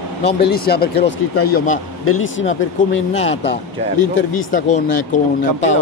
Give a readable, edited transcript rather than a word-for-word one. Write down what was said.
Non bellissima perché l'ho scritta io, ma bellissima per come è nata, certo, l'intervista con Paolo.